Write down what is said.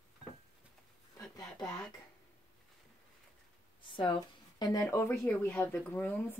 Put that back. So, and then over here we have the groom's